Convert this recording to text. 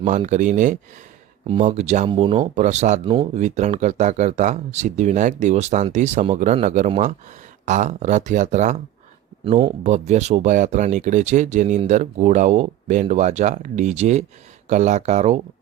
સન્માન કરીને મગ જાંબુનો પ્રસાદનું વિતરણ કરતાં કરતાં સિદ્ધિવિનાયક દેવસ્થાનથી સમગ્ર નગરમાં આ રથયાત્રાનો ભવ્ય શોભાયાત્રા નીકળે છે, જેની અંદર ઘોડાઓ, બેન્ડવાજા, ડીજે, કલાકારો.